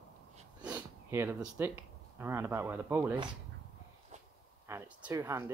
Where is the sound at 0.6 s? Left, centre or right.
Centre.